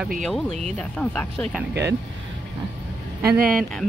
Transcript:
Ravioli, that sounds actually kind of good. And then